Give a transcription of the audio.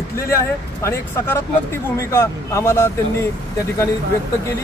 घेतलेली आहे आणि एक सकारात्मक ती भूमिका आम्हाला त्यांनी त्या ठिकाणी व्यक्त केली.